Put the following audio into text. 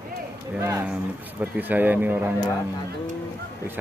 Ya, seperti saya ini orang yang